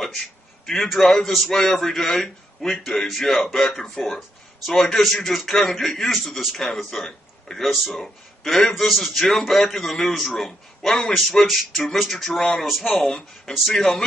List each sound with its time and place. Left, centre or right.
0.0 s a man's voice: centre
11.4 s speech: centre
11.7 s a man's voice: centre